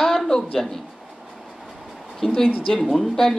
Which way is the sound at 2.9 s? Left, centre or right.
Centre.